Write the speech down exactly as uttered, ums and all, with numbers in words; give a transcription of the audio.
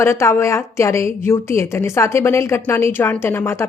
પરત આવ્યા ત્યારે યુવતીએ તેની સાથે બનેલ ઘટનાની જાણ તેના માતા.